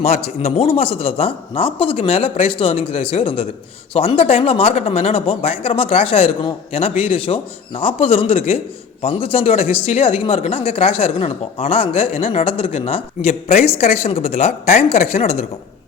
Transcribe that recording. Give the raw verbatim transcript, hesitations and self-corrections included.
March இந்த மூணு மாசத்துல தான் நாற்பதுக்கு மேலே price to earnings ratio இருந்தது. ஸோ அந்த டைமில் மார்க்கெட் நம்ம என்ன நினைப்போம்? பயங்கரமாக கிராஷ் ஆகிருக்கணும், ஏன்னா பி ரேஷியோ நாற்பது இருந்திருக்கு, பங்கு சந்தையோட ஹிஸ்ட்ரியிலே அதிகமாக இருக்குன்னா அங்கே கிராஷ் ஆயிருக்குன்னு நினைப்போம். ஆனால் அங்கே என்ன நடந்திருக்குன்னா, இங்கே ப்ரைஸ் கரெக்ஷனுக்கு பதிலாக டைம் கரெக்ஷன் நடந்திருக்கும்.